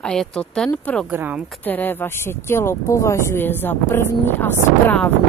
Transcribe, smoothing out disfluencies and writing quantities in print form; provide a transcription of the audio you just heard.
A je to ten program, které vaše tělo považuje za první a správný.